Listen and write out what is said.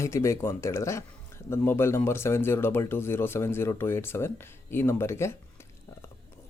ಮಾಹಿತಿ ಬೇಕು ಅಂತೇಳಿದ್ರೆ ನನ್ನ ಮೊಬೈಲ್ ನಂಬರ್ 7022070287, ಈ ನಂಬರಿಗೆ.